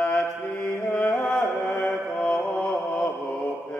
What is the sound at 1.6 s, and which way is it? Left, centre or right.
Mantra, left.